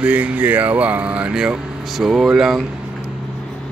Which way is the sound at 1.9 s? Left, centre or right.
Centre.